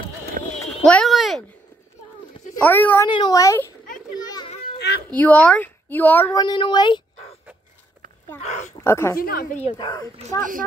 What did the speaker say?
Waylon, are you running away? You are? You are running away? Yeah. Okay. Do not video that.